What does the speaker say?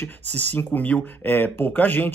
Se 5 mil é pouca gente.